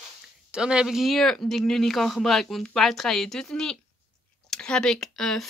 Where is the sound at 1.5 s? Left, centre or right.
Centre.